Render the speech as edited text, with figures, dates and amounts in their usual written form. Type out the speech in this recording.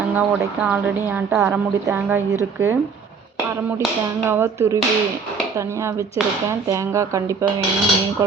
தேங்காய் உடைக்க ஆல்ரெடி என்கிட்ட அரை மூடி தேங்காய் இருக்குது. அரை மூடி தேங்காவை துருவி தனியாக வச்சுருக்கேன். தேங்காய் கண்டிப்பாக வேணும் மீன்.